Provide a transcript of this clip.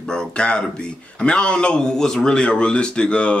Bro. Gotta be. I mean, I don't know what's really a realistic